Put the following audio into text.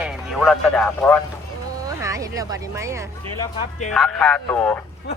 หมิวรัตดาพร โอ้หาเห็นแล้วบัดนี้ไหมอ่ะ เจอแล้วครับเจอ หักค่าตัว